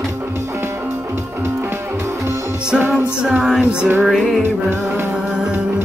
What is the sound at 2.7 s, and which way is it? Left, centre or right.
Music, right.